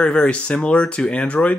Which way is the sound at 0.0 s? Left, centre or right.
Centre.